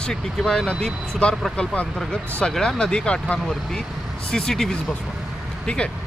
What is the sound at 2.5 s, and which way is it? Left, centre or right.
Speech, centre.